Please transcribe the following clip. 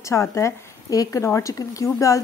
अच्छा आता है। एक Knorr chicken cube डाल।